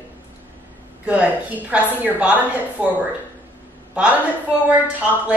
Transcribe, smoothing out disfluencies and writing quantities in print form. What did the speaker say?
Good. Keep pressing your bottom hip forward. Bottom hip forward, top leg.